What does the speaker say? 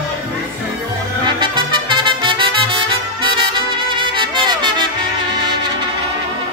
(no speech)